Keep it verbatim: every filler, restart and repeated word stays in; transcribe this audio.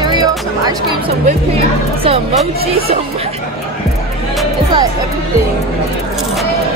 Cereal, some ice cream, some whipped cream, some mochi, some... It's like everything.